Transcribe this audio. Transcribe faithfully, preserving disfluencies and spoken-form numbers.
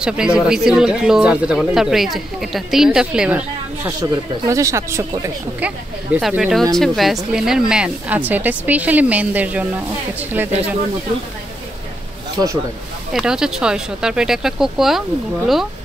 আপনি যে visible glow, তারপরে এই যে এটা তিনটা ফ্লেভার। সাতশো করে প্রাইস। এগুলো হচ্ছে সাতশো করে। ওকে, তারপর এটা হচ্ছে ভ্যাসলিনের ম্যান। আচ্ছা, এটা স্পেশালি মেনদের জন্য। ওকে, ছেলেদের জন্য। মাত্র ছশো টাকা। এটা হচ্ছে ছয়শো। তারপর এটা একটা কোকোয়া গ্লো।